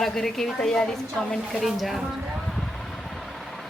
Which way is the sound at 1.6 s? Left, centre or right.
Centre.